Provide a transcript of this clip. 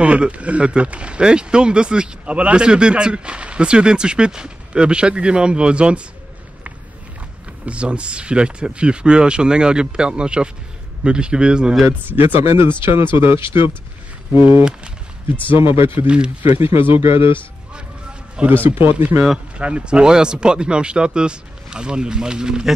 Alter. Echt dumm, dass wir den zu spät Bescheid gegeben haben, weil sonst vielleicht viel früher schon länger Partnerschaft möglich gewesen. Und jetzt am Ende des Channels, wo der stirbt, wo die Zusammenarbeit für die vielleicht nicht mehr so geil ist, wo der Support nicht mehr, wo euer Support nicht mehr am Start ist. Also